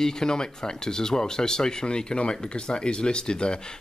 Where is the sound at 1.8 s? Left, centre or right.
Left.